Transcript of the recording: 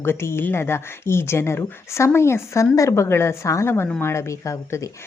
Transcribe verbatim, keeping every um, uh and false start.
ಗತಿ ಇಲ್ಲದ ಈ ಜನರು ಸಮಯ ಸಂದರ್ಭಗಳ ಸಾಲವನ್ನು ಮಾಡಬೇಕಾಗುತ್ತದೆ.